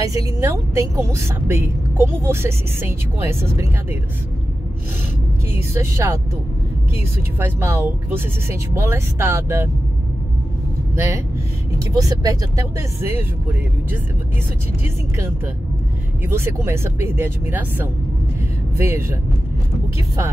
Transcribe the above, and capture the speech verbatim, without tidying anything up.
Mas ele não tem como saber como você se sente com essas brincadeiras. Que isso é chato, que isso te faz mal, que você se sente molestada, né? E que você perde até o desejo por ele. Isso te desencanta e você começa a perder a admiração. Veja, o que faz?